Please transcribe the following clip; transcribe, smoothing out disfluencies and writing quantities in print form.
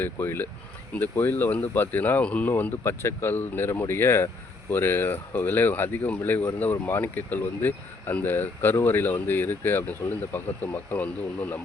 கோயில். இந்த கோயிலில் வந்து பார்த்திங்கன்னா இன்னும் வந்து பச்சைக்கல் நிறமுடைய ஒரு அதிகம் விலை உயர்ந்த ஒரு மாணிக்கக்கல் வந்து அந்த கருவறையில் வந்து இருக்குது அப்படின்னு சொல்லி இந்த பக்கத்து மக்கள் வந்து இன்னும்.